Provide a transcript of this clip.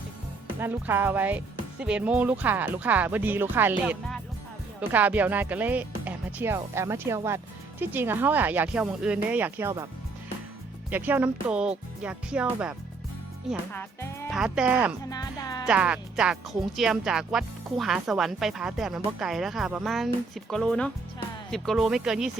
นัดลูกค้าไว้ 11 โมงลูกค้าบ่ดีลูกค้า late ลูกค้าเบี้ยวนัดก็เลยแอบมาเที่ยวแอบมาเที่ยววัด ที่จริงอะเฮาอะอยากเที่ยวหม่องอื่นเด้อยากเที่ยวแบบ อยากเที่ยวน้ำตก อยากเที่ยวแบบอหย่าง ผาแต้ม ผาแต้ม ชนะได้ จากโขงเจียมจากวัดคูหาสวรรค์ไปผาแต้มมันบ่ไกลแล้วค่ะ ประมาณ 10กิโลเนาะ ใช่ 10กิโลไม่เกิน